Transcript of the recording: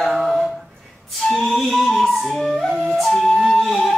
此時此。